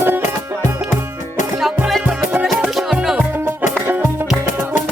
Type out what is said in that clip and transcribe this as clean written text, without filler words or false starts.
সবগুলোই বলবো, তোমরা শুধু শোনো।